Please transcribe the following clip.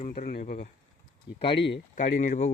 मित्रांनो, हे बघा, ही काडी आहे, काडी नीट बघू.